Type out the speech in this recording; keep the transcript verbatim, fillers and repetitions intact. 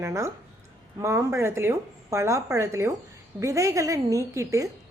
என்னன்னா, மாம்பழத்துலேயும் பலாப்பழத்துலேயும் விதைகளை நீக்கிட்டு.